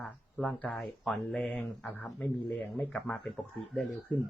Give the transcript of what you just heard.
ร่างกายอ่อนแรงนะครับไม่มีแรงไม่กลับมาเป็นปกติได้เร็วขึ้น